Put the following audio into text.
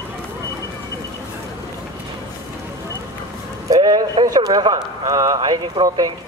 選手の皆さん、あいにくの天気。